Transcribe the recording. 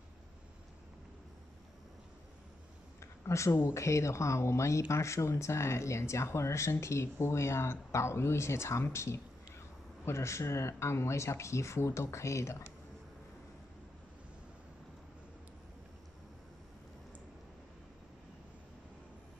25K 的话，我们一般是用在脸颊或者是身体部位啊，导入一些产品，或者是按摩一下皮肤都可以的。